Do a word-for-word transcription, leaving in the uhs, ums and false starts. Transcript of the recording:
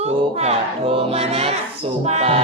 ทุกขโทมนัสสุปา